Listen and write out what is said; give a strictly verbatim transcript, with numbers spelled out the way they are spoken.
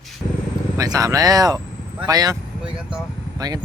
ไปสามแล้ว ไปยัง ลุยกันต่อ ไปกัน